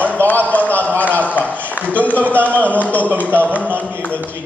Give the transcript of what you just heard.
बहुत बहुत आभार आपका कि तुम कविता मानो तो कविता, वरना केवल।